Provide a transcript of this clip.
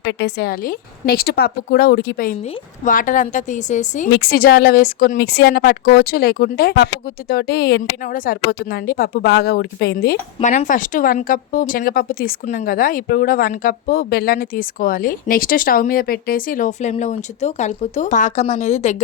పెట్టేసేయాలి. నెక్స్ట్ పప్పు కూడా ఉడికిపోయింది. వాటర్ అంతా తీసేసి మిక్సీ జార్లో వేసుకొని మిక్సీ అన్న పట్టుకోవచ్చు, లేకుంటే పప్పు గుత్తితోటి ఎనిపినా కూడా సరిపోతుందండి. పప్పు బాగా ఉడికిపోయింది. మనం ఫస్ట్ 1 కప్పు శనగపప్పు తీసుకున్నాం కదా, ఇప్పుడు కూడా 1 కప్పు బెల్లాన్ని తీసుకోవాలి. నెక్స్ట్ స్టవ్ మీద పెట్టేసి లో ఫ్లేమ్ లో ఉంచుతూ కలుపుతూ పాకం అనేది దగ్గర.